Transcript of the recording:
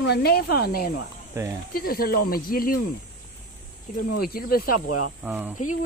说南方南诺，对，这就是老么几灵，这个弄几不撒播了，他因为。